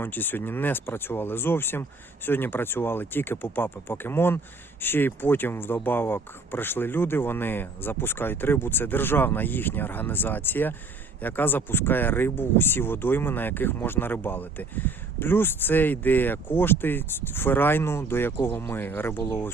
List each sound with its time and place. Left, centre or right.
0.0 s speech: centre